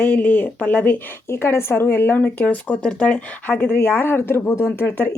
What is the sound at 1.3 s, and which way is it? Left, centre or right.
Speech, left.